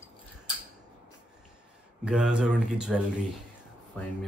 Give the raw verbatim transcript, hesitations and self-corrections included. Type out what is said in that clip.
Girls और उनकी jewellery, find me.